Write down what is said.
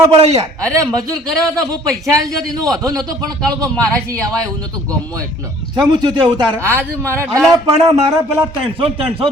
પડે યાર. અરે મજૂર કર્યો તો હું પૈસા આલજો, તેનો વાંધો નતો, પણ કાળુબા મારાથી આવાય એવું નતું ગમો એટલે. શેમ થયું તે ઉતારે? આજ મારા અલ્યા, પણ મારા પેલા 300 300.